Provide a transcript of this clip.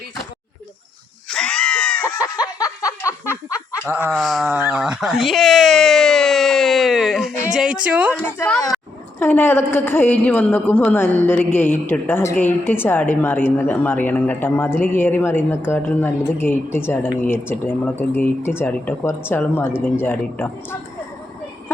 ജയിച്ചു. അങ്ങനെ അതൊക്കെ കഴിഞ്ഞ് വന്ന് നോക്കുമ്പോൾ നല്ലൊരു ഗേറ്റ് ഇട്ട് ആ ഗേറ്റ് ചാടി മറിയണം കേട്ടോ. മതിൽ കയറി മറിയുന്നേക്കാട്ടിലും നല്ലത് ഗേറ്റ് ചാടാന്ന് വിചാരിച്ചിട്ട് നമ്മളൊക്കെ ഗേറ്റ് ചാടിട്ടോ, കുറച്ചാൾ മതിലും ചാടിട്ടോ.